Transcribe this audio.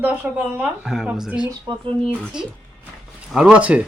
দশকর্মা সব জিনিসপত্র নিয়েছি। আরো আছে?